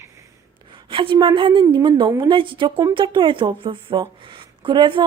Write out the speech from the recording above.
하지만 하느님은 너무나 지쳐 꼼짝도 할 수 없었어. 그래서.